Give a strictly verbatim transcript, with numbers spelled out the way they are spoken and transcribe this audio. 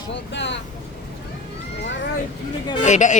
এটা।